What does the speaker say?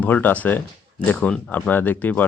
Volt আছে। দেখুন, আপনারা দেখতেই পাচ্ছেন।